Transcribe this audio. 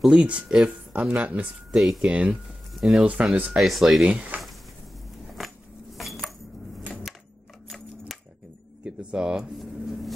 Bleach, if I'm not mistaken, and it was from this ice lady. If I can get this off.